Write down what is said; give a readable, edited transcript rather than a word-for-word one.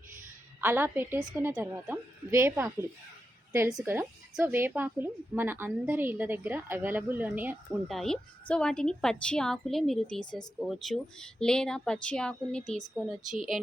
అలా పెట్టేసుకున్న తర్వాత వేపాకులు తెలుసు కదా. సో వేపాకులు మన అందరి ఇళ్ళ దగ్గర అవైలబుల్లోనే ఉంటాయి. సో వాటిని పచ్చి ఆకులే మీరు తీసేసుకోవచ్చు, లేదా పచ్చి ఆకుల్ని తీసుకొని వచ్చి.